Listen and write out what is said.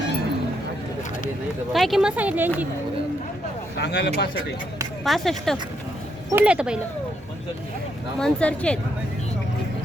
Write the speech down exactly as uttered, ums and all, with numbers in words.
काय किंमत सांगितली यांची? सांगायला पासष्ट आहे. पासष्ट. कुठले आहेत बैल? मंचरचे आहेत.